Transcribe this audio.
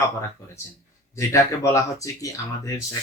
অপরাধ করেছেন, যেটাকে বলা হচ্ছে কি আমাদের।